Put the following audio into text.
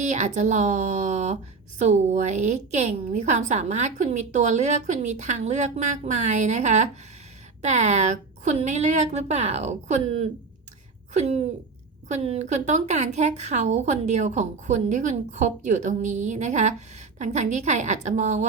อาจจะหล่อสวยเก่งมีความสามารถคุณมีตัวเลือกคุณมีทางเลือกมากมายนะคะ แต่คุณไม่เลือกหรือเปล่า คุณต้องการแค่เขาคนเดียวของคุณที่คุณคบอยู่ตรงนี้นะคะ ทั้งๆที่ใครอาจจะมองว่า